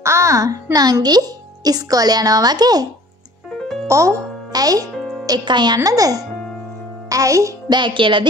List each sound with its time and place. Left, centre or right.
0.0 s a child's voice: right
0.7 s speech: right
3.5 s music: centre
3.8 s music: right
4.9 s music: centre
5.4 s a woman's voice: right
5.8 s a child's voice: right
7.7 s music: right